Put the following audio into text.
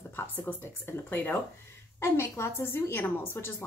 The popsicle sticks and the Playdoh and make lots of zoo animals, which is